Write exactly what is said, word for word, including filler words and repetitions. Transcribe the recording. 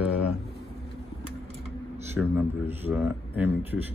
Uh, serial number is uh, M two six.